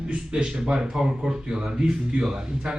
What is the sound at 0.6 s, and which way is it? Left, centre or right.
Speech, right.